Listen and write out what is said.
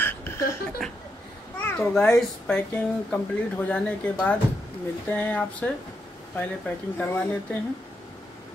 तो guys packing complete हो जाने के बाद मिलते हैं आपसे, पहले पैकिंग करवा लेते हैं।